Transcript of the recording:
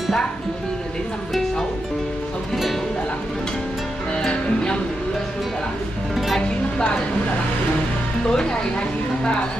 Tác như là đến năm 76, sau khi giải phóng Đà Nẵng, 75 thì tôi đã xuống Đà Nẵng, 29 tháng 3 giải phóng Đà Nẵng, tối ngày 29 tháng 3.